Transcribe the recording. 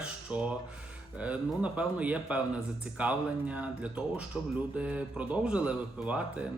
Що ну, напевно, є певне зацікавлення для того, щоб люди продовжили випивати.